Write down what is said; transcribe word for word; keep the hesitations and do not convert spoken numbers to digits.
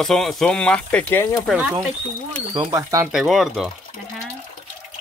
Son, son más pequeños, pero más son, son bastante gordos. Ajá.